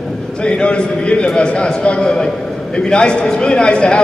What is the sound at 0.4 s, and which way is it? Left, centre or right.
A man's voice, left.